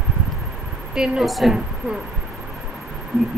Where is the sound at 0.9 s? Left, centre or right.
Centre.